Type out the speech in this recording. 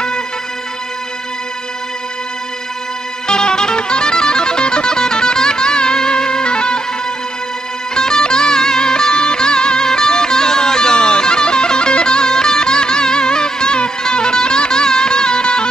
Aydan, aydan, aydan.